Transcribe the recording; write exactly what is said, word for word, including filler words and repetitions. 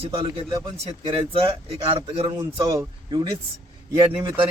तालुक्यातल्या पण शेतकऱ्यांचा एक अर्थकरण उंचावं एवढीच या निमित्ताने.